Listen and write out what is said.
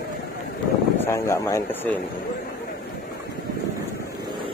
Saya nggak main ke sini.